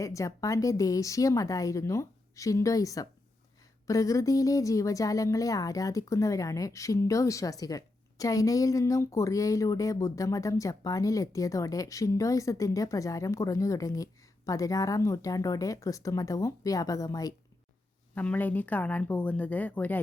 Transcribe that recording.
ജപ്പാന്റെ ദേശീയ മതമായിരുന്നു ഷിന്റോയിസം. പ്രകൃതിയിലെ ജീവജാലങ്ങളെ ആരാധിക്കുന്നവരാണ് ഷിന്റോ വിശ്വാസികൾ. ചൈനയിൽ നിന്നും കൊറിയയിലൂടെ ബുദ്ധമതം ജപ്പാനിൽ എത്തിയതോടെ ഷിന്റോയിസത്തിന്റെ പ്രചാരം കുറഞ്ഞു തുടങ്ങി. 16-ാം നൂറ്റാണ്ടോടെ ക്രിസ്തുമതവും വ്യാപകമായി. നമ്മളിനി കാണാൻ പോകുന്നത് ഒരു